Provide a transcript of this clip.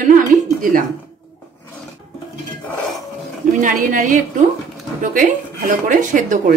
জন্য আমি দিলাম। আমি নাড়িয়ে নাড়িয়ে একটু দুটোকে ভালো করে সেদ্ধ করে।